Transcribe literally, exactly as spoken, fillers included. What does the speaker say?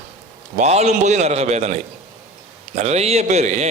வாழும்போதே நரக வேதனை. நிறைய பேர் ஏன்.